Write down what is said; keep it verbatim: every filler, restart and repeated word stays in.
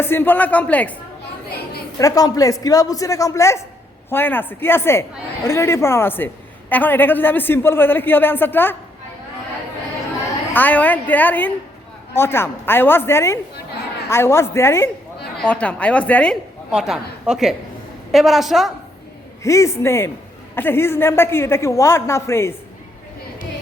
Simple না complex? এটা complex. কিভাবে বুঝছি এটা কমপ্লেক্স? When আছে, কি আছে? রিলেটিভ প্রোনাউন আছে। এখন এটাকে যদি আমি সিম্পল করি, তাহলে কি হবে অ্যান্সারটা? I went there in autumn. I was there in I was there in autumn. I was there in autumn. Okay, এবার আসো his name. আচ্ছা, হিজ নেমটা কি? এটা কি ওয়ার্ড না ফ্রেজ?